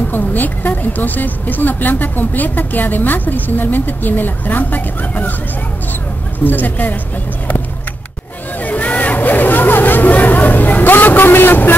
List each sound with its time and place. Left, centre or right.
0.1 s a woman's voice: left
6.4 s a woman's voice: left
8.6 s vehicle: left